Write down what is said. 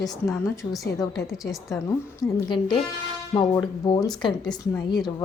చేస్తున్నాను, చూసి ఏదో ఒకటి అయితే చేస్తాను. ఎందుకంటే మా వాడికి బోన్స్ కనిపిస్తున్నాయి.